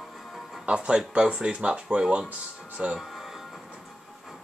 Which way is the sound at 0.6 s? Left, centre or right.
Right.